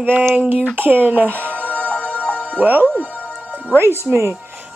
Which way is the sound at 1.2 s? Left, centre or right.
Right.